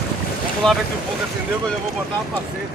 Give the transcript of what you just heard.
Vamos lá ver se o fogo acendeu, que eu já vou botar uma paceta.